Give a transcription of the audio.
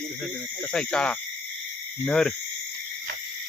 कसा आहे काळा नर.